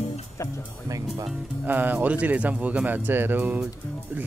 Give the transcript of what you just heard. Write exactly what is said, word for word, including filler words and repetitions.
執着。明白。誒，我都知你辛苦，今日即係都。